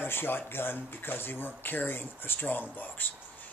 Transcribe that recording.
A shotgun because they weren't carrying a strong box.